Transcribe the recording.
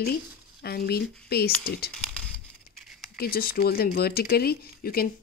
And we'll paste it. Okay, just roll them vertically. You can